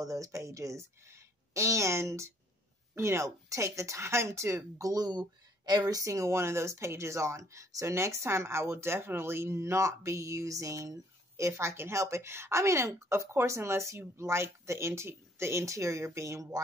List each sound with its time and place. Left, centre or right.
0.0 s speech: right
5.7 s speech: right
5.9 s speech: right